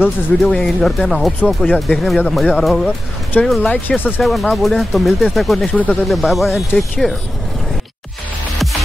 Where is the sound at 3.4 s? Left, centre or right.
Left.